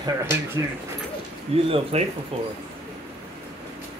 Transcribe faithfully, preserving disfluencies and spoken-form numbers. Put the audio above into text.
You a little playful for her.